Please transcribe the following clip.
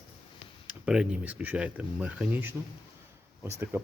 Передній міст включаєте механічно. Ось така.